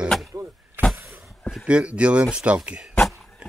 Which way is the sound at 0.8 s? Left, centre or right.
Right.